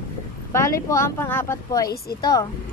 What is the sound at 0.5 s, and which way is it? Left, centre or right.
Speech, centre.